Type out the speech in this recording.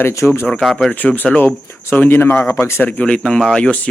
Tubes or copper tubes sa loob. So hindi na makakapag-circulate ng maayos.